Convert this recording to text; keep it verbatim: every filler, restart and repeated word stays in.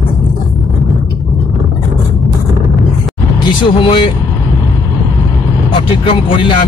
কিছু সময় অতিক্ৰম কৰিলে।